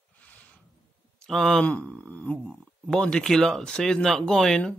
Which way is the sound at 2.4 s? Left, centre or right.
Centre.